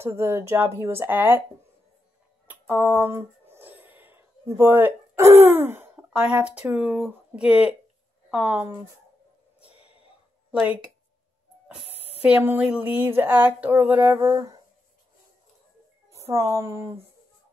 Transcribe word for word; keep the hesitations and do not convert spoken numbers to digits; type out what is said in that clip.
To the job he was at. Um, but I have to get, um, like, Family Leave Act or whatever from.